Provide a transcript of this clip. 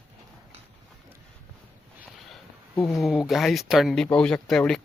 गाईस, थंडी पाहू शकता एवढी.